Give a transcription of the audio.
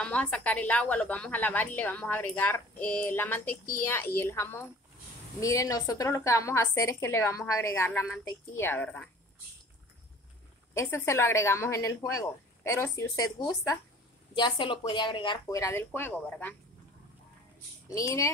Vamos a sacar el agua, lo vamos a lavar y le vamos a agregar la mantequilla y el jamón. Miren, nosotros lo que vamos a hacer es que le vamos a agregar la mantequilla, ¿verdad? Esto se lo agregamos en el juego, pero si usted gusta, ya se lo puede agregar fuera del juego, ¿verdad? Mire.